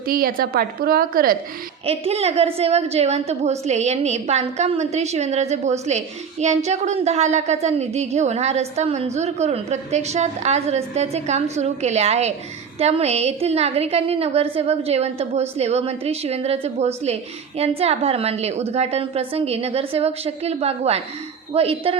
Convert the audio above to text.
याचा पाठपुरावा करत येथील नगरसेवक जयवंत भोसले यांनी बांधकाम मंत्री शिवेंद्रराजे भोसले यांच्याकडून 10 लाखाचा निधी घेऊन हा रस्ता मंजूर करून प्रत्यक्षात आज रस्त्याचे काम सुरू केले आहे. त्यामुळे येथील नागरिकांनी नगरसेवक जयवंत भोसले व मंत्री शिवेंद्रराजे भोसले यांचे आभार मानले. उद्घाटन प्रसंगी नगरसेवक शकील बागवान व इतर.